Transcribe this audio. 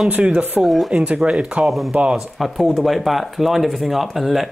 Onto the full integrated carbon bars. I pulled the weight back, lined everything up and let